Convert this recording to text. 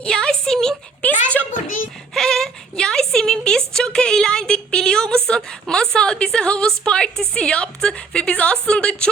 Yasemin biz çok... Yasemin, biz çok eğlendik biliyor musun? Masal bize havuz partisi yaptı ve biz aslında çok